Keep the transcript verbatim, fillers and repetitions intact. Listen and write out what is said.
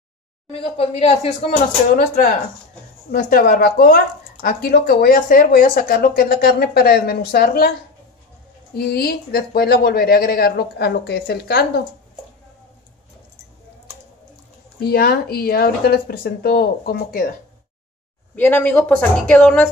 Amigos, pues mira, así es como nos quedó nuestra, nuestra barbacoa. Aquí lo que voy a hacer, voy a sacar lo que es la carne para desmenuzarla y después la volveré a agregar lo, a lo que es el caldo. Y ya, y ya ahorita les presento cómo queda. Bien amigos, pues aquí quedó nuestra